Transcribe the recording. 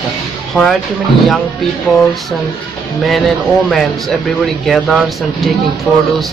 Where too many young peoples and men and women, everybody gathers and taking photos.